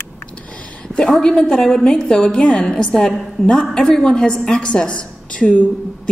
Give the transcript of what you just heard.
The argument that I would make, though, again, is that not everyone has access to